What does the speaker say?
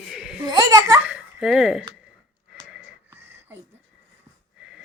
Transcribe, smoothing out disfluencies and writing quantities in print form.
এই দেখো। হ্যাঁ।